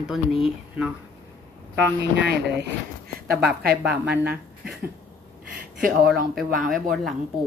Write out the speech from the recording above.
ต้นนี้เนาะ ก็ง่ายๆเลย แต่บาปใครบาปมันนะ คือเอาลองไปวางไว้บนหลังปู่